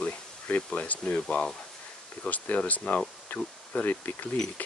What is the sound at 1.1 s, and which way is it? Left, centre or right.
Speech, left.